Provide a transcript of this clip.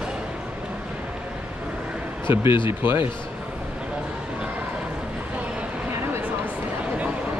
It's a busy place.